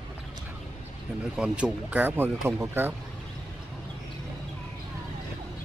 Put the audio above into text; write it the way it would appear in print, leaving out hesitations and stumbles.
Hiện nay còn trụ cáp thôi chứ không có cáp.